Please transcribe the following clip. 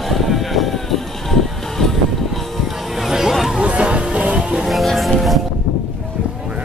What was I thinking?